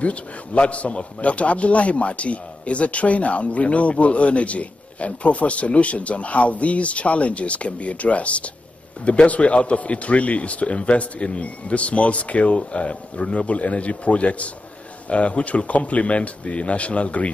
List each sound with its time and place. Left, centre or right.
0.0 s a man's voice: left